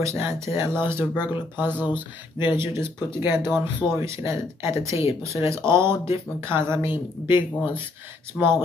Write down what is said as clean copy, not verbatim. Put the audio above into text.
Personality that loves the regular puzzles, that you just put together on the floor, you sit at the table. So there's all different kinds. I mean, big ones, small ones.